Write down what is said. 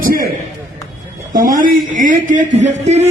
છે. તમારી એક એક વ્યક્તિની.